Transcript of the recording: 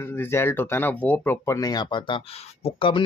Result होता है ना वो प्रॉपर नहीं आ पाता। वो कब